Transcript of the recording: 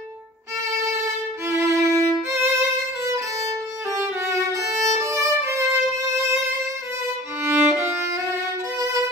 (no speech)